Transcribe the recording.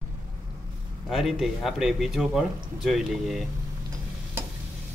આ રીતે આપણે બીજો પણ જોઈ લઈએ.